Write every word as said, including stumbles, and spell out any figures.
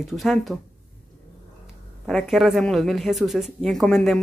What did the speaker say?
Santo, para que recemos los mil Jesuses y encomendemos.